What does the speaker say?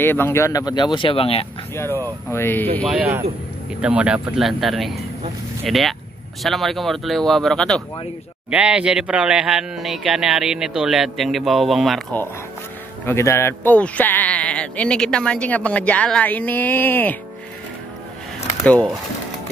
Bang John dapat gabus ya Bang ya? Iya dong. Wih. Lumayan. Kita mau dapat lah ntar nih. Jadi ya. Assalamualaikum warahmatullahi wabarakatuh. Guys, jadi perolehan ikannya hari ini tuh lihat yang dibawa Bang Marco. Coba kita lihat, buset. Ini kita mancing apa ngejala ini? Tuh.